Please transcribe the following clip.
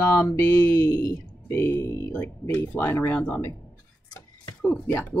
Zombie. Bee, like bee flying around zombie. Whew, yeah.